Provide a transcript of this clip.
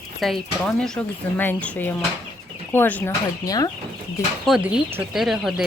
Цей проміжок зменшуємо кожного дня по 2-4 години.